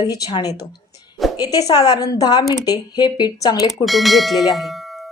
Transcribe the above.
छान येतो. येथे साधारण 10 मिनिटे हे पीठ चांगले कुटून घेतलेले आहे.